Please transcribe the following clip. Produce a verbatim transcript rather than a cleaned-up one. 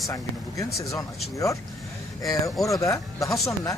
Nisan günü bugün sezon açılıyor. Ee, orada daha sonra.